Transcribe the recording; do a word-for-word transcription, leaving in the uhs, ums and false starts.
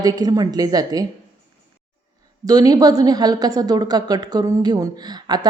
देखील म्हटले जाते. दोन्ही बाजूने हलकासा दोडका कट करून घेऊन आता.